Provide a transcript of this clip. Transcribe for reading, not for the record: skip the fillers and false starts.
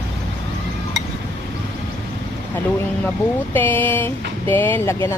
Haluin mabuti. Then, lagyan.